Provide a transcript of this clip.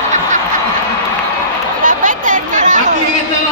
La peste del carajo. Aquí en este.